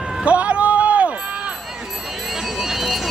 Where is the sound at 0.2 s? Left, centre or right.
Right.